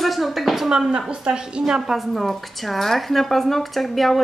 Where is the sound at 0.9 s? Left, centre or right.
Right.